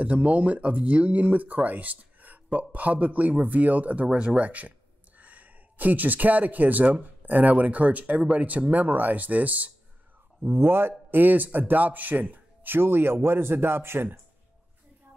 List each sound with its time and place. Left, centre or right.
0.0 s speech: right
4.1 s speech: right
10.5 s a man's voice: right